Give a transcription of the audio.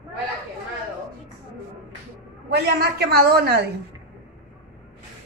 Huele a quemado. Huele a más que Madonna, dijo.